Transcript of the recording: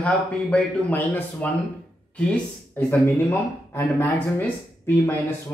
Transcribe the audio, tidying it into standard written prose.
Have p by 2 minus 1 keys is the minimum and maximum is p minus 1.